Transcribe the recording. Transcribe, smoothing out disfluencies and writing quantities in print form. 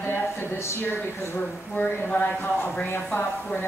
That for this year because we're in what I call a ramp up. We're